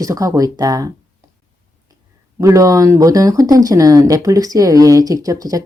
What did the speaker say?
지속하고 있다. 물론 모든 콘텐츠는 넷플릭스에 의해 직접 제작.